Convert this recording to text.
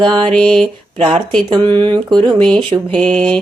प्रार्थितं कुरु मे शुभे।